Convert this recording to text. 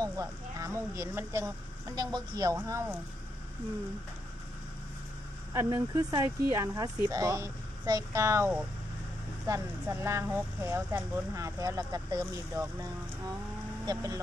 งกว่า 5 โมงเย็นมันจังบ่เขียวเฮา อันหนึ่งคือใส่กี่อันคะ 10 บ่ ใส่เก้า ชั้นล่างหกแถว ชั้นบนห้าแถว แล้วก็เติมอีกดอกหนึ่ง อ๋อ จะเป็น